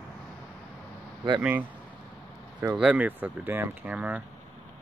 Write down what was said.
Let me flip the damn camera.